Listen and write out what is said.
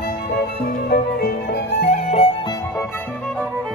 (no speech)